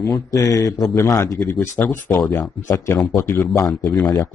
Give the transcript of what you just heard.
Molte problematiche di questa custodia, infatti era un po' titubante prima di acquistare.